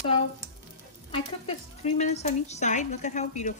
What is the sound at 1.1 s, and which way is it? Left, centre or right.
A woman's voice, centre.